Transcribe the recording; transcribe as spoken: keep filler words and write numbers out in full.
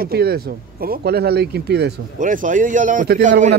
Impide eso? ¿Cómo? ¿Cuál es la ley que impide eso? Por eso, ahí ya la ¿Usted tiene alguna